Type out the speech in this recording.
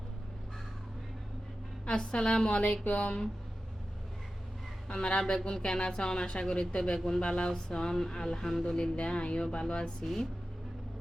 আসসালামু আলাইকুম। অনরা বেগ্গুন কেন আছন? আশা গরি তো বেগ্গুন ভালা আছন। আলহামদুলিল্লাহ, আঁইও ভালা আছি।